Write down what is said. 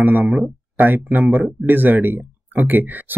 നമ്മൾ type number decide ചെയ്യുക. Okay.